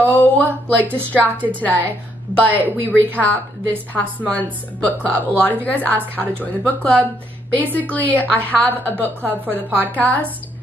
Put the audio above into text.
Like distracted today, but we recap this past month's book club. A lot of you guys ask how to join the book club. Basically, I have a book club for the podcast.